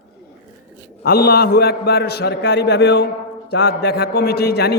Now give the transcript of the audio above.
আল্লাহু আকবার। সরকারিভাবেও চাঁদ দেখা কমিটি জানিয়ে।